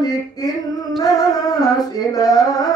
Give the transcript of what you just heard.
Khaliqin nas,